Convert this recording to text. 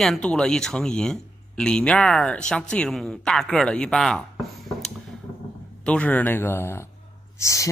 镀了一层银，里面像这种大个的，一般啊，都是那个。